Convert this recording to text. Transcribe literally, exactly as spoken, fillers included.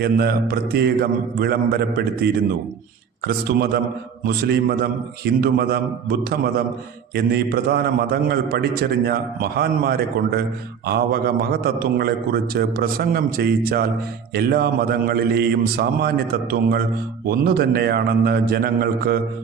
എന്ന് പ്രത്യേകം വിളംബരപ്പെടുത്തിയിരുന്നു. ക്രിസ്തുമതം, മുസ്ലിം മതം, ഹിന്ദുമതം, ബുദ്ധമതം എന്നീ പ്രധാന മതങ്ങൾ പഠിച്ചറിഞ്ഞ മഹാന്മാരെ കൊണ്ട് ആ വക മഹതത്വങ്ങളെക്കുറിച്ച് പ്രസംഗം ചെയ്യിച്ചാൽ എല്ലാ മതങ്ങളിലെയും സാമാന്യ തത്വങ്ങൾ ഒന്നു തന്നെയാണെന്ന് ജനങ്ങൾക്ക്.